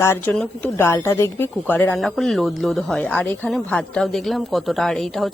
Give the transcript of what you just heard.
তার জন্য কিন্তু ডালটা দেখবে কুকারে রান্না করলে লোদ লোদ হয়। আর এখানে ভাতটাও দেখলাম কতটা, আর এইটা হচ্ছে।